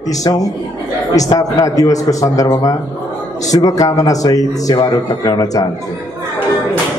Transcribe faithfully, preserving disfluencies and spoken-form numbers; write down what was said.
तिसौँ स्थापना दिवसको सन्दर्भमा शुभकामना सहित सेवारो टक्र्याउन चाहन्छु।